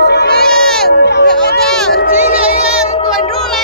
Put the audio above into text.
学院，金学院关注了。